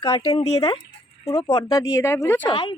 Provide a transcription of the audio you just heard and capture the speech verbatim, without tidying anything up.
Curtain দিয়ে দেয়, পুরো পর্দা দিয়ে দেয়, বুঝেছো? তাই।